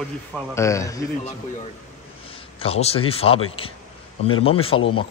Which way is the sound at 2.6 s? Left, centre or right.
Centre.